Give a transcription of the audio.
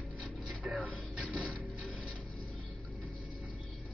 Get down.